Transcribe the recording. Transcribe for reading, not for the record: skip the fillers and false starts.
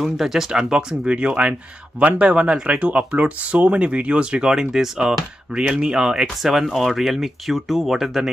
Doing the just unboxing video, and one by one I'll try to upload so many videos regarding this Realme X7 or Realme Q2, what are the